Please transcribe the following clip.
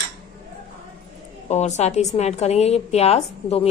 और साथ ही इसमें ऐड करेंगे ये प्याज, 2।